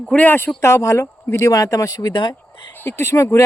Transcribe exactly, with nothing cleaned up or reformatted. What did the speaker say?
ঘুরে আসুক, তাও ভালো, ভিডিও বানাতে আমার সুবিধা হয়। একটু সময় ঘুরে।